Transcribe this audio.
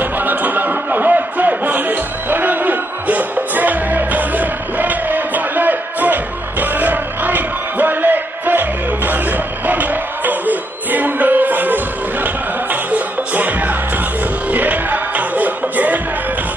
Tunaruka wote wale wanangu, wale wale wale wale wale kiuno. Yeah.